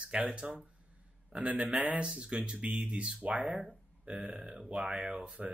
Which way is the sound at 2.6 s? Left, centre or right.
Right.